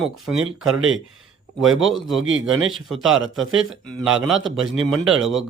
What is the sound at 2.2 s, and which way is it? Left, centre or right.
Speech, right.